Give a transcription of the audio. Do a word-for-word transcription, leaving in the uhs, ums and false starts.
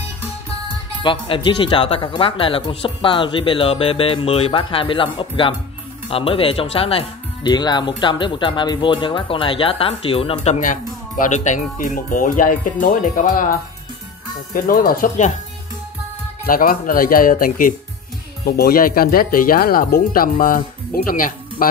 Vâng, em Chiến xin chào tất cả các bác. Đây là con Super gi bê lờ bê bê mười bát hai mươi lăm úp gầm à, mới về trong sáng nay. Điện là một trăm đến một trăm hai mươi vôn nha các bác. Con này giá tám triệu năm trăm ngàn và được tặng kèm một bộ dây kết nối để các bác kết nối vào sub nha. Đây các bác, đây là dây tặng kèm. Một bộ dây Canret trị giá là bốn trăm, bốn trăm ngàn.